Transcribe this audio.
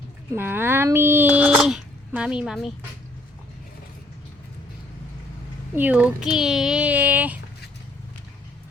Mami! Mami, mami. Yuki!